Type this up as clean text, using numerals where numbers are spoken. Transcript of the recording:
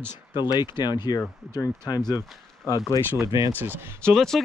The lake down here during times of glacial advances. So let's look.